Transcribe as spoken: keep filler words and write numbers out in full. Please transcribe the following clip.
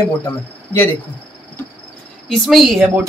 Bottom है, ये देखो इसमें ये है बॉटम।